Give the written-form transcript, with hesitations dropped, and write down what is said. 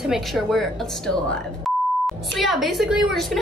To make sure we're still alive. So yeah, basically we're just gonna